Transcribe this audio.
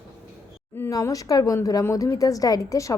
নমস্কার বন্ধুরা, মধুমিতাস ডায়েরিতে।